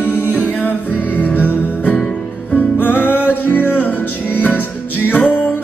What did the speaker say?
Minha vida, lá diante de onde.